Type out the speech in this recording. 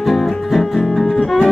(no speech)